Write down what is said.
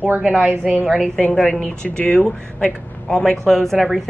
Organizing or anything that I need to do, like all my clothes and everything.